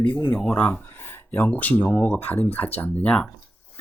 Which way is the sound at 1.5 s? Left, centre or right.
Left.